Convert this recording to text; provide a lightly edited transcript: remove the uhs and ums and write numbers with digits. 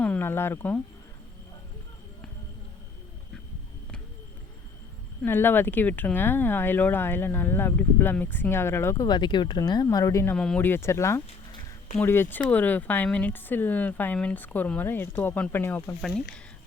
நல்லாயிருக்கும். நல்லா வதக்கி விட்டுருங்க. ஆயிலோட ஆயிலை நல்லா அப்படி ஃபுல்லாக மிக்சிங் ஆகிற அளவுக்கு வதக்கி விட்டுருங்க. மறுபடியும் நம்ம மூடி வச்சிடலாம். மூடி வச்சு ஒரு 5 மினிட்ஸ்க்கு ஒரு முறை எடுத்து ஓப்பன் பண்ணி.